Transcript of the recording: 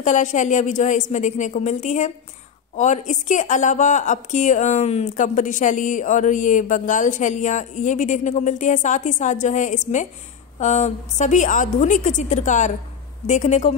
कला शैलियाँ भी जो है इसमें देखने को मिलती हैं। और इसके अलावा आपकी कंपनी शैली और ये बंगाल शैलियाँ ये भी देखने को मिलती है। साथ ही साथ जो है इसमें सभी आधुनिक चित्रकार देखने को।